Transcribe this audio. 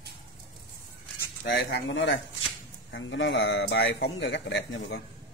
Đây thân của nó đây, thân của nó là bay phóng ra rất là đẹp nha bà con.